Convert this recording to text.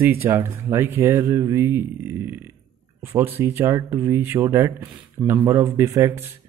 C chart. Like here we for C chart we show that number of defects.